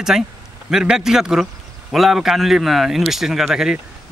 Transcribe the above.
चाहिँ मेरो व्यक्तिगत कुरो होला, अब कानुनले इन्भेस्टिगेसन गर्दाखेरि।